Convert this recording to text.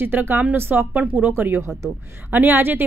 ચિત્રકામનો શોખ પણ પૂરો કર્યો હતો અને આજે તે.